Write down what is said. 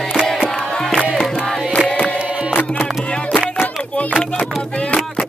Na minha casa tô pousada pra ver.